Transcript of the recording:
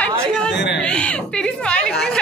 तेरी स्माइल इतनी।